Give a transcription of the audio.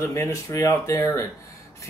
Ministry out there, and